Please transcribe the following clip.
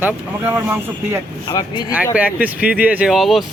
আমাকে আবার মাংস ফ্রি এক পিস। এক পিস ফ্রি দিয়েছে অবশ্যই।